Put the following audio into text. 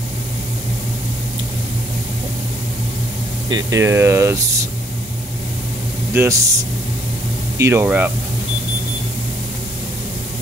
It is this Edo wrap.